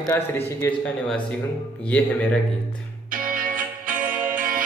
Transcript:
विकास ऋषिकेश का निवासी हूँ। ये है मेरा गीत।